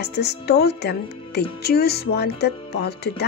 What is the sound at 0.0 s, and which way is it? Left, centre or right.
Speech, left.